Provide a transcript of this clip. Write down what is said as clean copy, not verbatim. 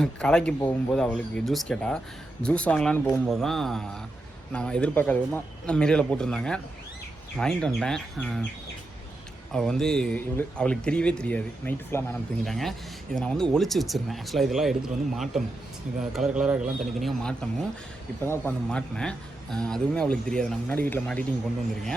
கடைக்கு போகும்போது அவளுக்கு ஜூஸ் கேட்டால், ஜூஸ் வாங்கலான்னு போகும்போது தான் நான் எதிர்பார்க்காத விதமாக நம்ம ஏரியாவில் போட்டிருந்தாங்க, வாங்கிட்டு வந்துட்டேன். அவள் வந்து அவளுக்கு தெரியவே தெரியாது. நைட்டு ஃபுல்லாக மேடம் தூங்கிட்டாங்க. இதை நான் வந்து ஒளிச்சு வச்சுருந்தேன். ஆக்சுவலாக இதெல்லாம் எடுத்துகிட்டு வந்து மாட்டணும். இதை கலர் கலராக எல்லாம் தனித்தனியாக மாட்டணும். இப்போ தான் உட்காந்து மாட்டினேன். அதுவுமே அவளுக்கு தெரியாது. நான் முன்னாடி வீட்டில் மாட்டிட்டு இங்கே கொண்டு வந்திருக்கேன்.